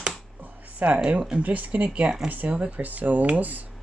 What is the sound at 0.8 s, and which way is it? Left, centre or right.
Speech, right.